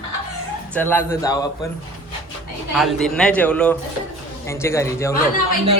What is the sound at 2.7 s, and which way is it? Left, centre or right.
A man's voice, centre.